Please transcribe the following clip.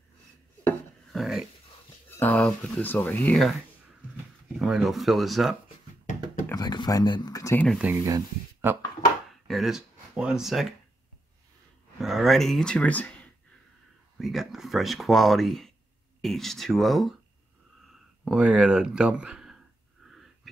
Alright, I'll put this over here. I'm gonna go fill this up. If I can find that container thing again. Oh, here it is. 1 sec. Alrighty, YouTubers. We got the fresh quality H2O. We're gonna dump.